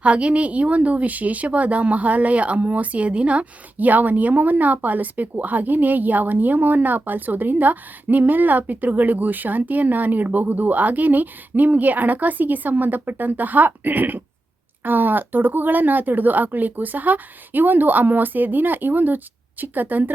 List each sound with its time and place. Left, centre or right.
0.0 s a woman's voice: centre